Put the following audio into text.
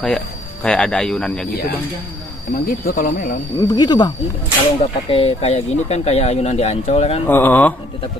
Kayak ada ayunannya gitu, Bang. Emang gitu kalau melon. Begitu, Bang. Kalau nggak pakai kayak gini kan kayak ayunan di Ancol kan. Oh. Nanti takut.